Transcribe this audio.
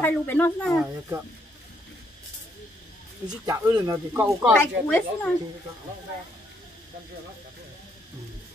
Hai lũ bên nó nè. Cái chả ư nó thì có. Hai cú ấy nè.